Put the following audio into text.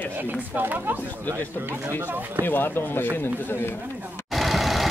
Dat is toch niet waar om een machine in te zetten.